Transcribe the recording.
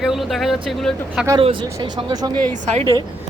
এগুলো দেখা যাচ্ছে এগুলো একটু ফাঁকা রয়েছে। সেই সঙ্গে সঙ্গে এই সাইডে